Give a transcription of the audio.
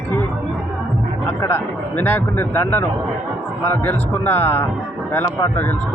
అక్కడ వినాయకుని దండను మనం గెలుచుకున్న వేలంపాట్లో గెలుచుకున్న.